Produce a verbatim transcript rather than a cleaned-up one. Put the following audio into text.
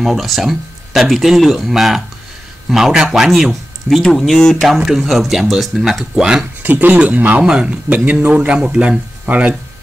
Màu đỏ sẫm, tại vì cái lượng mà máu ra quá nhiều. Ví dụ như trong trường hợp giảm vỡ tĩnh mạch thực quản thì cái lượng máu mà bệnh nhân nôn ra một lần hoặc là.